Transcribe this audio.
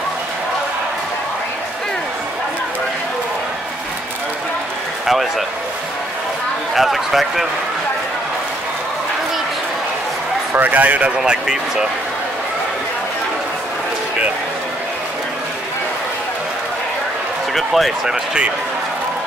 How is it? As expected? For a guy who doesn't like pizza. It's good. It's a good place and it's cheap.